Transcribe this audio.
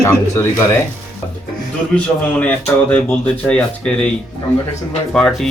কাম চুরি করে। দুর্বিষহ মনে একটা কথাই বলতে চাই, আজকের এই পার্টি।